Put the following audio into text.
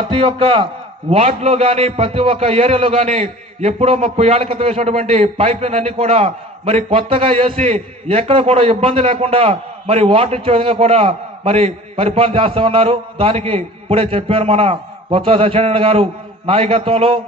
ప్రతి ఒక్క వార్డులో కానీ ప్రతి ఒక్క ఏరియాలో కానీ ఎప్పుడో 30 ఏళ్ల క్రితం వేసినటువంటి పైప్ లైన్ అన్ని కూడా మరి కొత్తగా వేసి ఎక్కడ కూడా ఇబ్బంది లేకుండా మరి వాటర్ ఇచ్చే విధంగా కూడా మరి పరిపాలన చేస్తామన్నారు. దానికి ఇప్పుడే చెప్పారు మన బొత్స సత్యనారాయణ గారు నాయకత్వంలో.